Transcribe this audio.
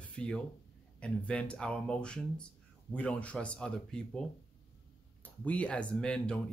Feel and vent our emotions. We don't trust other people. We as men don't